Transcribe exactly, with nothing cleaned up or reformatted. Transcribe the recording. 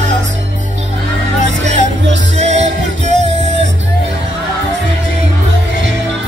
Mas quero você porque.